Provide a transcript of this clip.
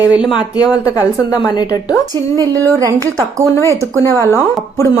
వెళ్ళి మా అత్తయ్య వాళ్ళతో కలిసి ఉందాం అనేటట్టు చిన్న ఇల్లులు రెంట్లు తక్కువ ఉన్నవే ఎత్తుక్కునే వాళ్ళం. అప్పుడు.